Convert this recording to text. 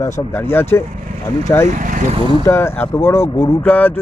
সব দাঁড়িয়ে আছে। আমি চাই যে গরুটা, এত বড় গরুটা।